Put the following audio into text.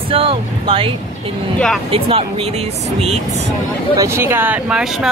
Still light and it's not really sweet. But she got marshmallow.